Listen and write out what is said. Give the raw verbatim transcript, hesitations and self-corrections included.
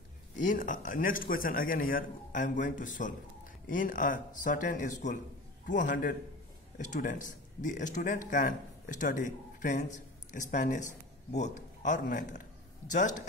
In uh, next question again here I am going to solve. In a certain school, two hundred students, the student can study French, Spanish, both or neither. Just.